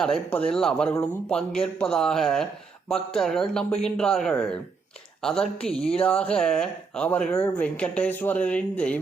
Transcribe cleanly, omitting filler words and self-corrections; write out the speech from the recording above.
அடைப்பதில் அவர்களும் பங்கேற்பதாக பக்தர்கள் நம்புகின்றார்கள். அதற்கு ஈடாக அவர்கள் வெங்கடேஸ்வரரின்.